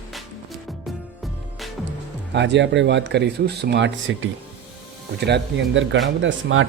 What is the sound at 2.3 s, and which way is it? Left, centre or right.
Speech, right.